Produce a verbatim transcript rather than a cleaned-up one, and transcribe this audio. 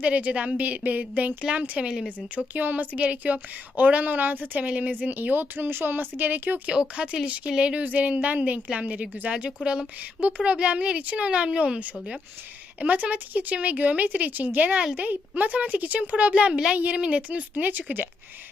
Dereceden bir, bir denklem temelimizin çok iyi olması gerekiyor. Oran orantı temelimizin iyi oturmuş olması gerekiyor ki o kat ilişkileri üzerinden denklemleri güzelce kuralım. Bu problemler için önemli olmuş oluyor. E, matematik için ve geometri için genelde matematik için problem bilen yirmi netin üstüne çıkacak.